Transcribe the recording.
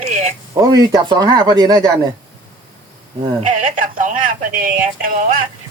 ดี โอ้มีจับ25พอดีนะอาจารย์เนี่ย เออ เออก็จับ25พอดีไงแต่บอกว่า